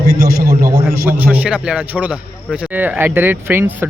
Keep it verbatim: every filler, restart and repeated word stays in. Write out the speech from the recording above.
বিদ্যাসাগর নবারুণ সংঘ। গুচ্ছ সেরা প্লেয়ার ঝোড়োদা রয়েছে at the rate friends.